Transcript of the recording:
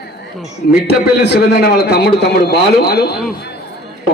మిట్టపల్లి సురేంద్ర వాళ్ళ తమ్ముడు బాలు.